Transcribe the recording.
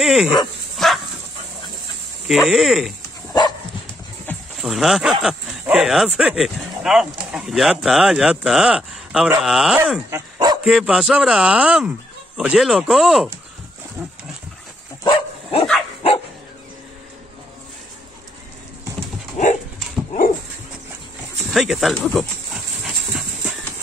¿Qué? Hola, ¿qué hace? Ya está, ya está. Abraham, ¿qué pasa, Abraham? Oye, loco. Ay, ¿qué tal, loco?